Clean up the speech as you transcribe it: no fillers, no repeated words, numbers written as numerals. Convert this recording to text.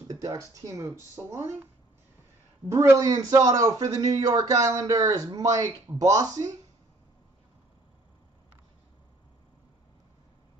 The Ducks, Teemu Selanne. Brilliance auto for the New York Islanders, Mike Bossy.